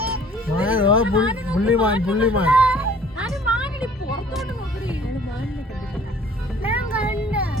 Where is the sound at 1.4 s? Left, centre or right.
Centre.